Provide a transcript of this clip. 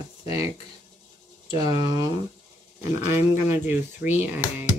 Thick dough. And I'm going to do 3 eggs.